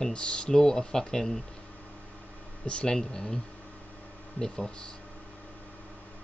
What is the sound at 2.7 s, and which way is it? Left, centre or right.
Speech, centre.